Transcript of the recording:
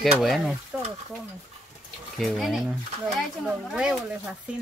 Qué bueno. Todo come. Qué bueno. Los huevos les fascinan.